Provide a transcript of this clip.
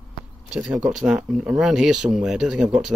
I don't think I've got to that. I'm around here somewhere. I don't think I've got to